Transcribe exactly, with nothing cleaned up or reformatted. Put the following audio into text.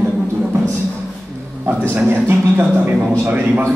La cultura persa. Artesanías típicas, también vamos a ver imágenes.